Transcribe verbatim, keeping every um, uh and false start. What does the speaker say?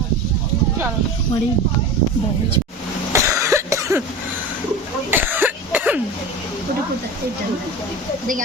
ওটা কোথায়? এটা।